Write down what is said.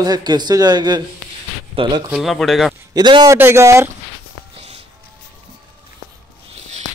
है, कैसे जाएंगे? ताला खोलना पड़ेगा। इधर आओ टाइगर।